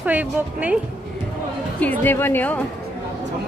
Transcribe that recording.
खोइ बोक्ने खिच्ने पनि हो।